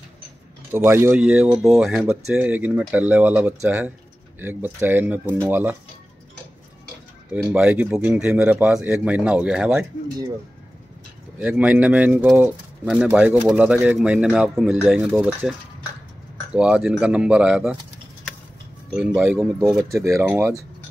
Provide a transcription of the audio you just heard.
तो भाइयों ये वो दो हैं बच्चे, एक इनमें टल्ले वाला बच्चा है, एक बच्चा है इनमें पुन्नू वाला। तो इन भाई की बुकिंग थी मेरे पास, एक महीना हो गया है भाई। जी भाई। तो एक महीने में इनको मैंने भाई को बोला था कि एक महीने में आपको मिल जाएंगे दो बच्चे। तो आज इनका नंबर आया था, तो इन भाई को मैं दो बच्चे दे रहा हूँ आज।